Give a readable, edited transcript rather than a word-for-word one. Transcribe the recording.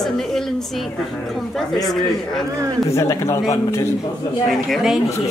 Ny yllons i konvedhes Kernewek. Gwydhelek an Alban, martesen. Menhir.